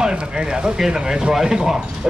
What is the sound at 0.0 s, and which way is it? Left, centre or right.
Speech, right.